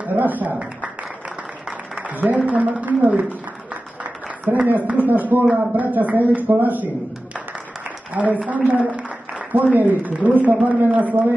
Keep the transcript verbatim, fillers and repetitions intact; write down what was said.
Raša. Željko Martinović, Srednja stručna škola Braća Selić Kolašin. Aleksandar Ponjević, Društvo barmena Slovenije.